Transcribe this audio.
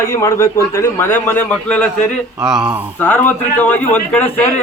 ಮಾಡಬೇಕು ಅಂತೇಳಿ ಮನೆ ಮನೆ ಮಕ್ಕಳೆಲ್ಲ ಸೇರಿ ಸಾರ್ವತ್ರಿಕವಾಗಿ ಒಂದ್ ಕಡೆ ಸೇರಿ.